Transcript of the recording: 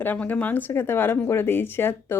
আমাকে মাংস খেতে বারণ করে দিয়েছে। আর তো।